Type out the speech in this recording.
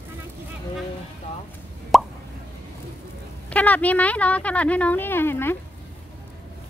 แครอทมีไหมรอแครอทให้น้องนี่เนี่ยเห็นไหม